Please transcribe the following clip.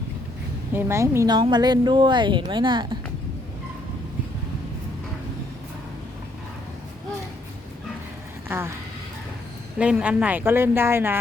เห็นไหมมีน้องมาเล่นด้วย เห็นไหมน่ะ อ่ะ เล่นอันไหนก็เล่นได้นะ